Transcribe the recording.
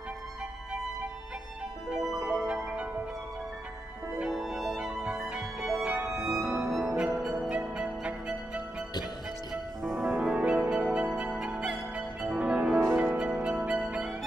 (no speech)